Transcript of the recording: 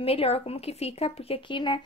Melhor como que fica, porque aqui, né,